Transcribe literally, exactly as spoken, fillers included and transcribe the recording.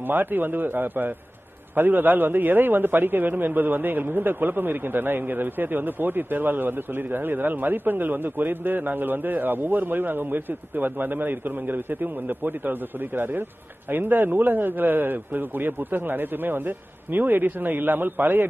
மாற்றி வந்து அஹ், ப- பதிவிடுவதால் வந்து எதை வந்து படிக்க வேண்டும் என்பது வந்து எங்கள் மிகுந்த குழப்பம் இருக்கின்றன என்கிற விஷயத்தை வந்து போட்டித் தேர்வாளர்கள் வந்து சொல்லியிருக்கிறார்கள். இதனால் மதிப்பெண்கள் வந்து குறைந்து நாங்கள் வந்து அஹ், ஒவ்வொரு முறையும் நாங்கள் முயற்சித்து வந்து வந்தமே இருக்கிறோம் என்கிற விஷயத்தையும் இந்த போட்டித் தேர்வாளர்கள் சொல்லியிருக்கிறார்கள். இந்த நூலகங்களில் இருக்கக்கூடிய புத்தகங்கள் அனைத்துமே வந்து நியூ எடிஷன் இல்லாமல் பழைய.